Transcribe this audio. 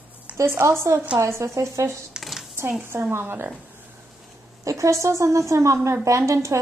This also applies with a fish tank thermometer. The crystals in the thermometer bend and twist.